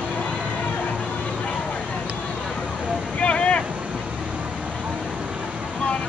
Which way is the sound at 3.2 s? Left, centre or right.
Left.